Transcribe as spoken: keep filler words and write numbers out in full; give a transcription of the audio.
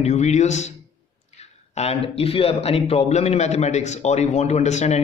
New videos. And if you have any problem in mathematics or you want to understand any